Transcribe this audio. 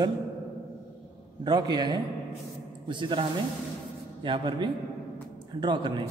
Draw किया है उसी तरह हमें यहाँ पर भी ड्रॉ करने हैं।